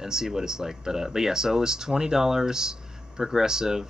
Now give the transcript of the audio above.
And see what it's like. But yeah, so it was $20 progressive.